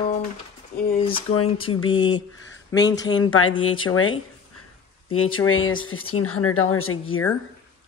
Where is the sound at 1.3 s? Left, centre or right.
Left.